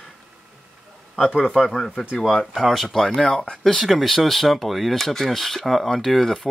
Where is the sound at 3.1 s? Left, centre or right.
Left.